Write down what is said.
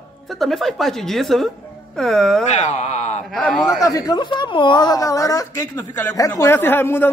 Você também faz parte disso, viu? É. Raimunda tá ficando famosa, galera. Quem que não fica ali com reconhece Raimunda?